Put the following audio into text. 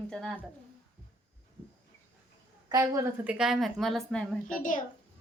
तुमच्या नादात काय बोलत होते काय माहित, मलाच नाही माहित आता.